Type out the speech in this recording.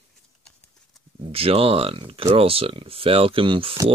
John Carlson, Falcon.